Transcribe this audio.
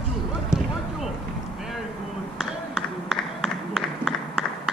1 2 1 2. Very good, very good, very good.